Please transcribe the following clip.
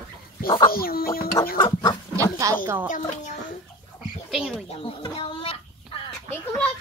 Bisi yang menyau. Jangan kau. Ting ruyung.